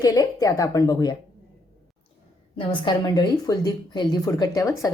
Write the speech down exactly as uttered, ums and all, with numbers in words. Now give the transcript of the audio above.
केले ते आता आपण बघूया. नमस्कार मंडळी, फुलदीप हेल्दी फूड कट्ट्यावर.